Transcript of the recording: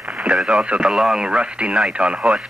There is also the long, rusty knight on horseback.